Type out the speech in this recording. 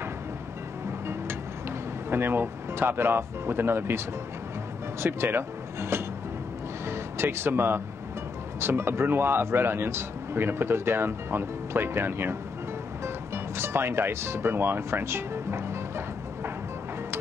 And then we'll top it off with another piece of sweet potato. Take some brunoise of red onions. We're going to put those down on the plate down here. Fine dice, brunoise in French.